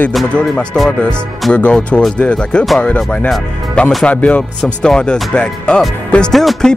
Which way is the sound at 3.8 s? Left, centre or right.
Left.